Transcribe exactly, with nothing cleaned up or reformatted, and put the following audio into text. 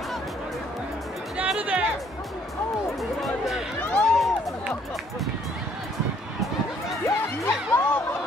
Get out of there!